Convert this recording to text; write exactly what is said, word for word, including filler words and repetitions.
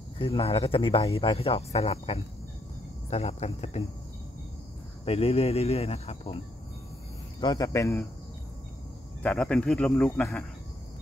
ขึ้นมาแล้วก็จะมีใบใบเขาจะออกสลับกัน สลับกันจะเป็น ไปเรื่อยๆเรื่อยๆนะครับผม ก็จะเป็น จัดว่าเป็นพืชล้มลุกนะฮะ